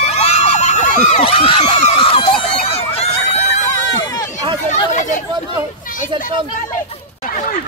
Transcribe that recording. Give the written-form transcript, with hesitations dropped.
Ah, cellphone, cellphone, oh. Ay, cellphone.